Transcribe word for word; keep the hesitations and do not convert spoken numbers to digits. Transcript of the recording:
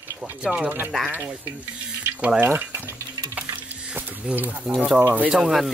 Cho vào ngăn đá. Quả này á? Mình cho vào trong ngăn.